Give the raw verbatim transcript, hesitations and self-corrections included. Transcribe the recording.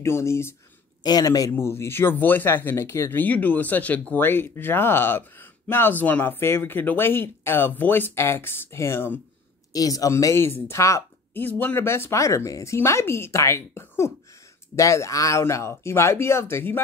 Doing these animated movies. You're voice acting the character. You do such a great job. Miles is one of my favorite characters. The way he uh, voice acts him is amazing. Top. He's one of the best Spider-Mans. He might be like that. I don't know. He might be up there. He might.